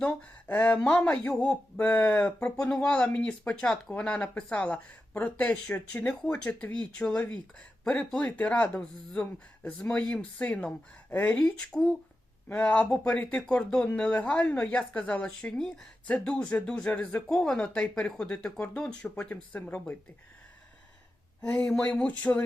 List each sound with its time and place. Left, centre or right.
0.0 s speech: centre
21.5 s speech: centre